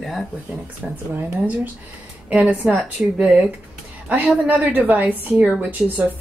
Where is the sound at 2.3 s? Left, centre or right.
Centre.